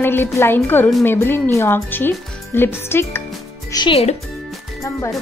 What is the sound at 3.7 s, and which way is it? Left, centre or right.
Speech, left.